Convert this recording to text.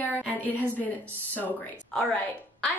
and it has been so great. All right, I